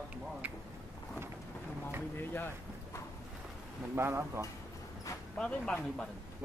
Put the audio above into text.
មកវិញនេះហើយ មិនបានអត់ក៏ បានទេបាននេះបាត់។